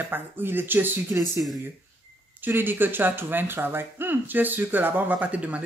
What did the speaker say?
Pas, tu es sûr qu'il est sérieux. Tu lui dis que tu as trouvé un travail. Tu es sûr que là-bas, on ne va pas te demander.